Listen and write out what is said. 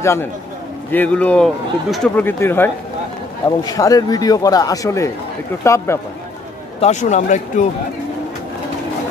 জানেন যে এগুলো একটু দুষ্ট প্রকৃতির হয় এবং ষাঁড়ের ভিডিও করা আসলে একটু টাফ ব্যাপার। তা আসুন আমরা একটু।